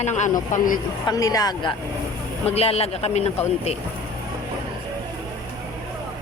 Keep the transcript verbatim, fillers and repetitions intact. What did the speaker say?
Ng ano, pang, pangnilaga. Maglalaga kami ng kaunti.